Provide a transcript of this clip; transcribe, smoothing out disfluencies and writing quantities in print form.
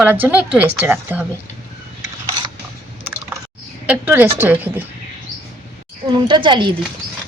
গলার জন্য একটু রেস্টে রাখতে হবে। একটু রেস্টে রেখে দিই। উনুনটা জ্বালিয়ে দিই।